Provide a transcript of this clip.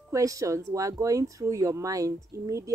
Questions were going through your mind immediately?